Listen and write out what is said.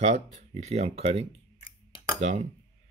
Cut, you see I'm cutting, done.